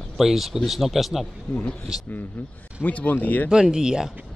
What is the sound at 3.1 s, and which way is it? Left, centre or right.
Speech, left.